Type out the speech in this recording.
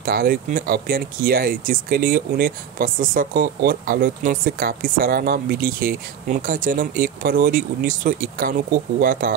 धारावाहिक में अभिनय किया है, जिसके लिए उन्हें प्रशंसकों और आलोचकों से काफ़ी सराहना मिली है। उनका जन्म 1 फरवरी 1991 को हुआ था।